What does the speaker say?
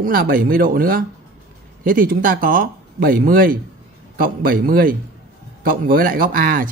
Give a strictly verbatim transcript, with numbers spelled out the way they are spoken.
Cũng là bảy mươi độ nữa. Thế thì chúng ta có bảy mươi cộng bảy mươi cộng với lại góc A.